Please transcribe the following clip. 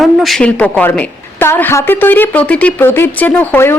অনন্য শিল্পকর্মে। তার হাতে তৈরি প্রতিটি প্রদীপ যেন হয়ে